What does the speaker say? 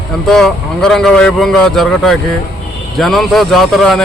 ఎంతో అంగరంగ వైభవంగా జరగటానికి జనంతో జాతర అనే.